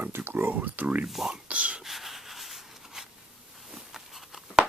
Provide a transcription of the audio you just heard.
To grow 3 months.